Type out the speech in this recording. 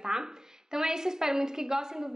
Tá? Então é isso, espero muito que gostem do